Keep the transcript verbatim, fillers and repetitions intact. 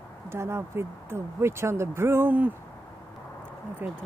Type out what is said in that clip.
Done up with the witch on the broom. Look at